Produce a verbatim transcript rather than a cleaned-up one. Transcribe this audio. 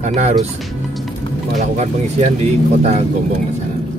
Karena harus melakukan pengisian di kota Gombong sana.